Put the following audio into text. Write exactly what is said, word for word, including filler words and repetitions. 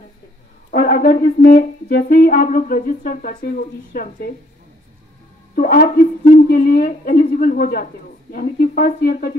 और अगर इसमें जैसे ही आप लोग रजिस्टर करते हो ई श्रम पे, तो आप इस स्कीम के लिए एलिजिबल हो जाते हो, यानी कि फर्स्ट ईयर का जो।